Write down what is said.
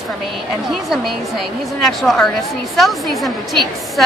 For me, and he's amazing. He's an actual artist, and he sells these in boutiques.